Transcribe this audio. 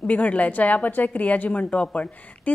बिघडलाय, चयापचय क्रिया जी म्हणतो आपण ती.